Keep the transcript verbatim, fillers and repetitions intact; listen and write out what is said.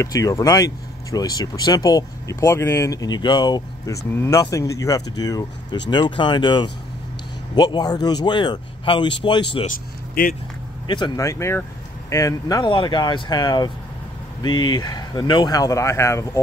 To you overnight. It's really super simple. You plug it in and you go. There's nothing that you have to do. There's no kind of what wire goes where, how do we splice this? It it's a nightmare, and not a lot of guys have the, the know-how that I have of all.